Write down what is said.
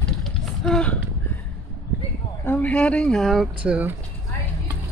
So I'm heading out to